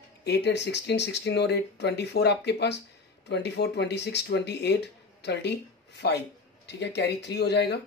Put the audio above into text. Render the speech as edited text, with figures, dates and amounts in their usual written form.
8 8 16, 16 और 8 24 आपके पास, 24 26 28 35, ठीक है, कैरी 3 हो जाएगा।